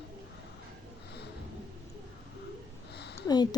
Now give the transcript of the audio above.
এই তো।